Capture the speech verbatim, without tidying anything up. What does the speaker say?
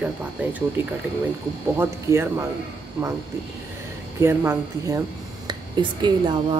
कर पाते हैं छोटी कटिंग में, इनको बहुत केयर मांग मांगती केयर मांगती है। इसके अलावा।